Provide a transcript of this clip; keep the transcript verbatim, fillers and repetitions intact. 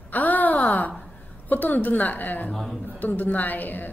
А, Хотун Дунай. Хотун Дунай.